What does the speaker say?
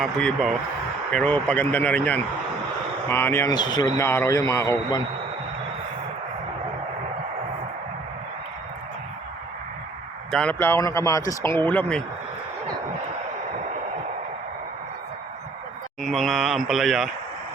Po iba oh. Pero paganda na rin yan. Maani yan ang susunod na araw yan mga kauban. Ganap lang ako ng kamatis pang ulam eh. Yung mga ampalaya.